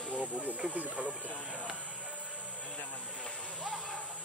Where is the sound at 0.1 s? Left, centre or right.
Right.